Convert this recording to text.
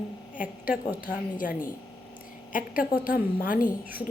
একটা কথা আমি জানি, একটা কথা মানি শুধু।